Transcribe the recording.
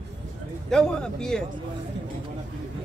Yawa, BA.